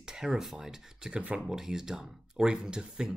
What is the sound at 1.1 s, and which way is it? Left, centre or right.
Speech, right.